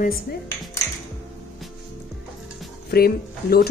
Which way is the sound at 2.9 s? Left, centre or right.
Left.